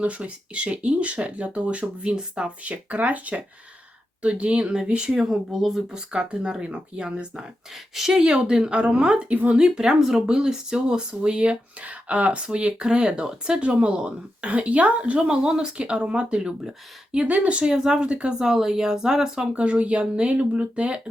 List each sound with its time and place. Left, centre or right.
0.0 s speech: right
5.0 s speech: centre
6.1 s speech: centre
7.9 s speech: centre; by 17.6 s right
17.6 s speech: centre
19.5 s speech: right